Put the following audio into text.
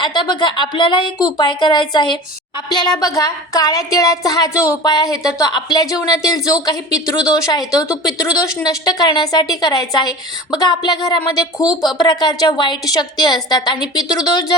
आता बघा, आपल्याला एक उपाय करायचा आहे. आपल्याला बघा, काळ्या तिळाचा हा जो उपाय आहे तर तो आपल्या जीवनातील जो काही पितृदोष आहे तो तो पितृदोष नष्ट करण्यासाठी करायचा आहे. बघा, आपल्या घरामध्ये खूप प्रकारच्या वाईट शक्ती असतात आणि पितृदोष जर